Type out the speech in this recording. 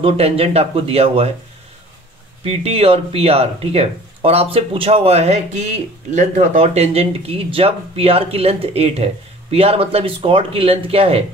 दो टेंजेंट आपको दिया हुआ है, PT और PR, ठीक है। और आपसे पूछा हुआ है कि लेंथ बताओ टेंजेंट की जब PR की लेंथ 8 है। PR मतलब इस कॉर्ड की लेंथ क्या है?